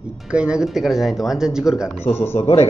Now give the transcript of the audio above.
一回殴ってからじゃないとワンチャン事故るからね。そうそうそう、ゴレ。